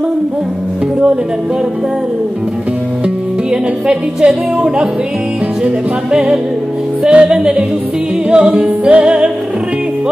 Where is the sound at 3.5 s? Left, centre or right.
Centre.